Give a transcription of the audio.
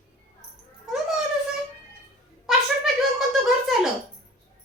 अरे माणूस आहे, 500 रुपये देऊन म्हणतो घर चालव.